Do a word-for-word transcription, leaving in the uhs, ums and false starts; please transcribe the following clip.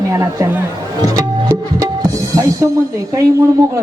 मिळाला त्याला. काही संबंध आहे? काही म्हणून मोकळा.